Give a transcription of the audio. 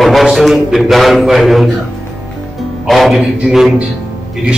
Hosting the grand final of the 59th edition.